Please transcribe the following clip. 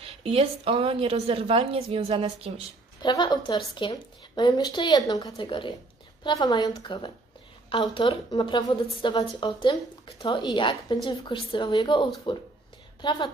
I jest ono nierozerwalnie związane z kimś. Prawa autorskie mają jeszcze jedną kategorię – prawa majątkowe. Autor ma prawo decydować o tym, kto i jak będzie wykorzystywał jego utwór. Prawa